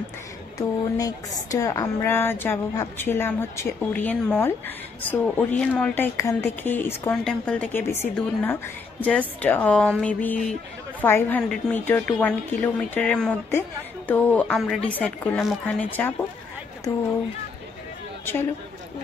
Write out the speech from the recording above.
তো নেক্সট আমরা যাব ভাবছিলাম হচ্ছে ওরিয়ন মল। সো ওরিয়ন মলটা এখান থেকে ইসকন টেম্পল থেকে বেশি দূর না, just maybe 500 metre two 1 কিলোমিটারের মধ্যে। তো আমরা ডিসাইড করলাম ওখানে যাব। তো চলো।